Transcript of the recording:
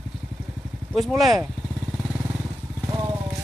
Wis mulai.